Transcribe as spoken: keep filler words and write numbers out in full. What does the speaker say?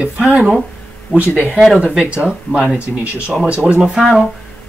The final, which is the head of the vector, minus initial. So I'm gonna say, what is my final?